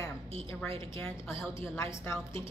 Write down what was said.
Eating right again, a healthier lifestyle, thinking.